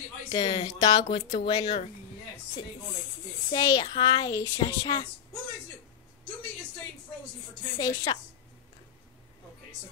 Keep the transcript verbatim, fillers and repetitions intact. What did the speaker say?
The dog with the winner. Yes, they go like this. Say hi, Shasha. What do I have to do? Dummy is staying frozen for ten seconds. Say sha. Okay, so.